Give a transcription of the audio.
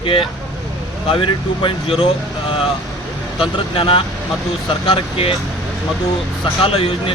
ಕಾವೇರಿ 2.0 ತಂತ್ರಜ್ಞಾನ ಮತ್ತು ಸರ್ಕಾರಕ್ಕೆ ಮತ್ತು ಸಕಾಲ ಯೋಜನೆ.